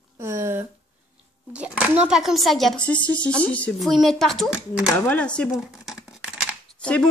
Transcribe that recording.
Non, pas comme ça, Gab. Si, si, si, si, c'est bon. Faut y mettre partout? Bah voilà, c'est bon. C'est bon.